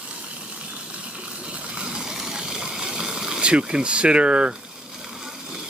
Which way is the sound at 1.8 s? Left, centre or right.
Centre.